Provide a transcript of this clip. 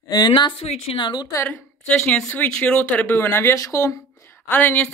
Na switch i na router. Wcześniej switch i router były na wierzchu, ale niestety.